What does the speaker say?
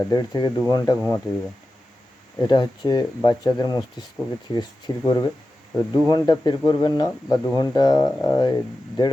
1.5 থেকে 2 ঘন্টা ঘুমাতে দেবেন। এটা হচ্ছে বাচ্চাদের মস্তিষ্ককে স্থির করবে। তো 2 ঘন্টা পের করবেন না, বা 2 ঘন্টা 1.5।